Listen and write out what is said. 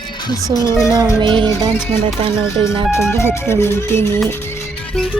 So ನಾವು dance ಮಾಡತ್ತ ನೋಡ್ರಿ, ನಾ ಕುಂಬ ಹೊತ್ಕೊಂಡು ನಿಂತೀನಿ.